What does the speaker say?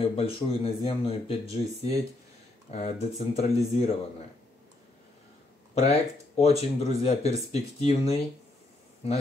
Большую наземную 5G сеть, децентрализированную. Проект очень, друзья, перспективный. На